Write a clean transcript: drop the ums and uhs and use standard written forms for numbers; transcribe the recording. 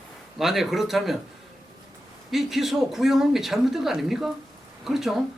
만약 그렇다면 이 기소 구형한 게 잘못된 거 아닙니까? 그렇죠?